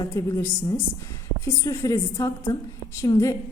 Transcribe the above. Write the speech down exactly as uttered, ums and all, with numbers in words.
Düzeltebilirsiniz. Fissür frezi taktım. Şimdi.